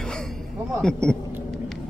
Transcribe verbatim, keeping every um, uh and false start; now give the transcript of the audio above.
Come on.